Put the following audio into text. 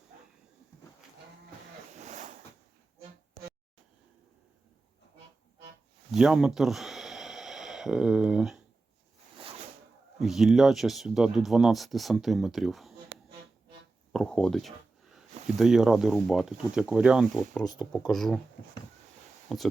Діаметр гілляча сюди до 12 см проходить і дає ради рубати. Тут як варіант, от просто покажу. Оце.